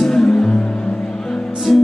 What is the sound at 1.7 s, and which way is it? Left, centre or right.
Music, centre.